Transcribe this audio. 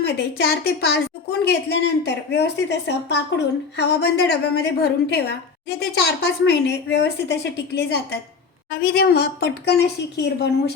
मध्ये 4 ते 5 सुकून घेतल्यानंतर व्यवस्थित असं पाकडून हवाबंद डब्यामध्ये भरून ठेवा, म्हणजे ते 4-5 महिने व्यवस्थित असे टिकले जातात. हवी तेव्हा पटकन अशी खीर बनवू.